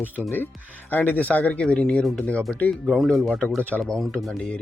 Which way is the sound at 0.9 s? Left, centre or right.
Left.